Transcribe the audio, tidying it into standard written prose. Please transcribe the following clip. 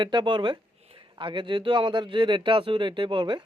রেটটা পড়বে, আগে যেহেতু আমাদের যে রেটটা আছে ওই রেটটাই পড়বে।